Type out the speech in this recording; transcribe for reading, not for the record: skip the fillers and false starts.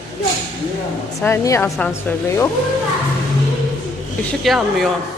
Yok. Sen niye asansörle yok? Işık yanmıyor.